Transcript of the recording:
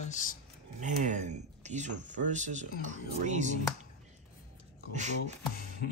Man, these reverses are crazy. Go, go.